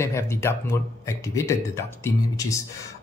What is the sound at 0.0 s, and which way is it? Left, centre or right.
Speech, centre.